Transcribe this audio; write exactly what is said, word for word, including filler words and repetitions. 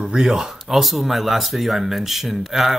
Real. Also, in my last video, I mentioned, I